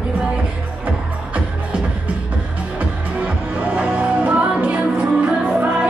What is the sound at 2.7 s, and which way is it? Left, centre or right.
Music, right.